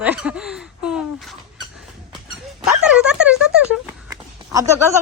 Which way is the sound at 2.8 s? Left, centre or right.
Centre.